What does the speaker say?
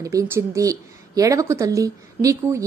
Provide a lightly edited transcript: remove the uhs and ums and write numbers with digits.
అనిపించింది. ఏడవకు తల్లి, నీకు.